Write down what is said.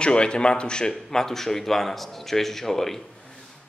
Počúvajte Matúšovi 12, čo Ježiš hovorí.